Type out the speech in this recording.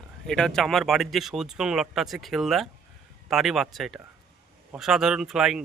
এটা হচ্ছে আমার বাড়ির যে সবুজ রং লটটা আছে খেলদা, তারই বাচ্চা এটা। অসাধারণ ফ্লাইং।